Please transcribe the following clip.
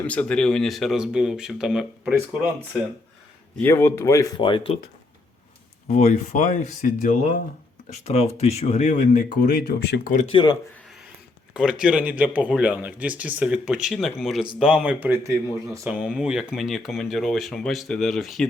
70 гривень ще розбили, в общем, там прейскурант цен. Є от Wi-Fi тут. Wi-Fi, всі дела. Штраф 1000 гривень, не курить. В общем, квартира не для погулянок. Здесь чисто відпочинок, може з дамою прийти, можна самому, як мені командировочному, бачите, даже вхід.